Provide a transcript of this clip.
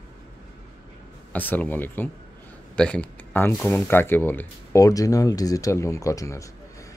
আসসালামু আলাইকুম। দেখেন আনকমন কাকে বলে, original digital loan কটনের।